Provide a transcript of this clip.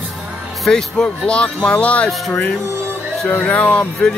Facebook blocked my live stream, so now I'm